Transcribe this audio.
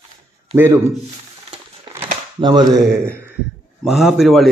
மேலும் நமது மகாபெரிவாள்.